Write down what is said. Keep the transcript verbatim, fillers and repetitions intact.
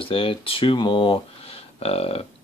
There, two more uh,